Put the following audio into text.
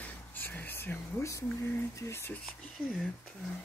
6, 7, 8, 9, 10. И это.